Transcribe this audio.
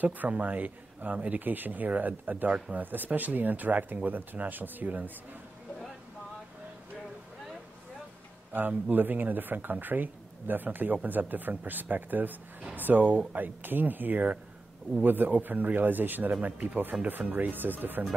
Took from my education here at Dartmouth, especially in interacting with international students. Living in a different country definitely opens up different perspectives. So I came here with the open realization that I met people from different races, different